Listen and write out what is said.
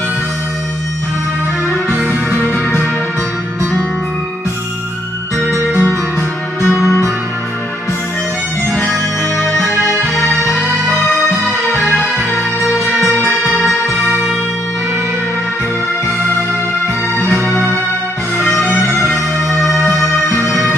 (no speech)